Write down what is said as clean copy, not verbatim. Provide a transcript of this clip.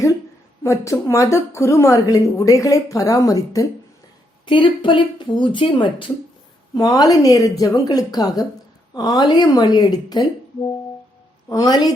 மற்றும் மத குருமார்களின் உடைகளை பராமரித்தல், திருப்பலி பூஜை மற்றும் மாலை நேர ஜெபங்களுக்காக ஆலய மணியடித்தல், ஆலய.